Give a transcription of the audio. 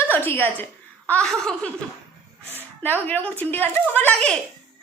তো ঠিক আছে। দেখো কিরকম চিমটি কাটছে, বাবা লাগে।